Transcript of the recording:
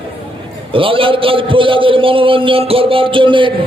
রাজার কাজ প্রজাদের মনোরঞ্জন করবার জন্যে।